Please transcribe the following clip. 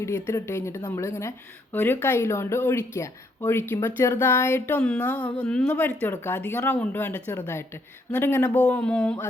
മീഡിയത്തിലിട്ട് കഴിഞ്ഞിട്ട് നമ്മളിങ്ങനെ ഒരു കയ്യിലോണ്ട് ഒഴിക്കുക. ഒഴിക്കുമ്പോൾ ചെറുതായിട്ടൊന്ന് പരുത്തി കൊടുക്കുക, അധികം റൗണ്ട് വേണ്ട, ചെറുതായിട്ട്. എന്നിട്ടിങ്ങനെ.